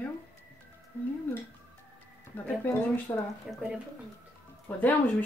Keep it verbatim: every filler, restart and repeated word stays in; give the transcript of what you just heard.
Lindo. Dá até pena de misturar. A cor é bonita. Podemos misturar?